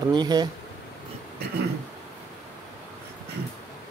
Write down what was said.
है।